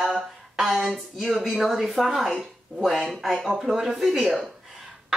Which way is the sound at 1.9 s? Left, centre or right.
Centre.